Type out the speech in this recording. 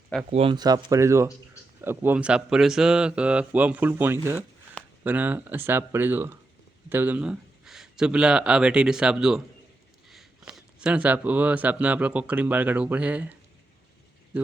આ કુવામાં સાપ પડે જો, આ કુવામાં સાપ પડ્યો છે. કુવામાં ફૂલ પાણી છે પણ સાપ પડે જો, બતાવું તમને. જો પેલા આ વેટી સાપ જો છે ને સાપ. હવે સાપને આપણે કોક કરીને બહાર કાઢવું પડે.